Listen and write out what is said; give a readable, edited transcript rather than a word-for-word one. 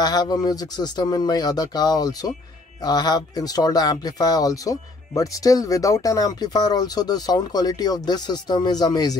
I have a music system in my other car also. I have installed an amplifier also, but still without an amplifier also the sound quality of this system is amazing.